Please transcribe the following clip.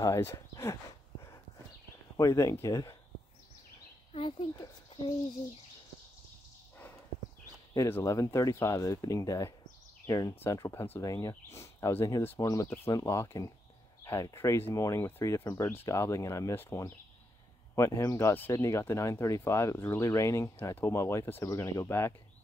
Guys, what do you think, kid? I think it's crazy. It is 11:35 opening day here in central Pennsylvania. I was in here this morning with the Flintlocke and had a crazy morning with three different birds gobbling, and I missed one. Went home, got Sydney, got the 9:35. It was really raining, and I told my wife, I said we're going to go back.